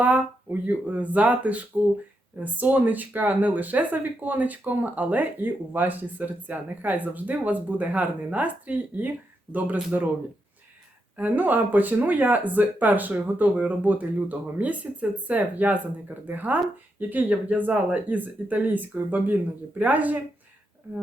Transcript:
Затишку, сонечка не лише за віконечком, але і у ваші серця. Нехай завжди у вас буде гарний настрій і добре здоров'я. Ну, а почну я з першої готової роботи лютого місяця. Це в'язаний кардиган, який я в'язала із італійської бобінної пряжі.